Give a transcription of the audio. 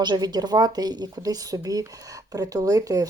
Може відірвати і кудись собі притулити.